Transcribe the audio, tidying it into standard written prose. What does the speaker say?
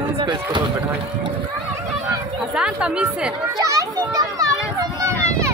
इसको बैठा। हसान तमीज से।